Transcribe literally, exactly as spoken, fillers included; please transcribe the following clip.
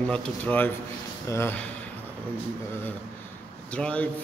Not to drive uh, um, uh, drive.